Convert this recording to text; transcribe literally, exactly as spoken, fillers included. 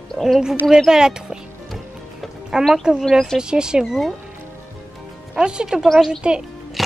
On, vous pouvez pas la trouver. À moins que vous le fassiez chez vous. Ensuite, on peut rajouter.